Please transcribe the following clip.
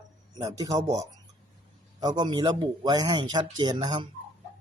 แบบที่เขาบอก แล้วก็มีระบุไว้ให้ชัดเจนนะครับ